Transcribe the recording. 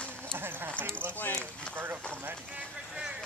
Roberto Clemente.